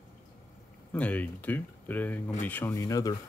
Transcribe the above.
Hey YouTube, today I'm going to be showing you another